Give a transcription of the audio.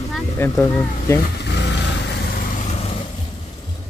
Entonces, ¿quién?